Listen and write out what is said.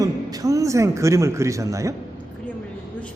평생 그림을 그리셨나요? 그림을.